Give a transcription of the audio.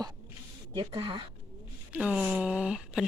เจ็บขา อ๋อเพิ่น